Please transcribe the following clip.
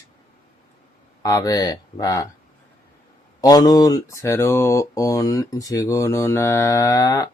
আবে বা অনুল সেরো উন ঝিগুনুনা।